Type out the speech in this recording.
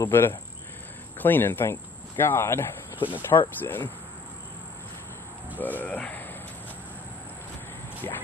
Little bit of cleaning, thank God, putting the tarps in. But yeah.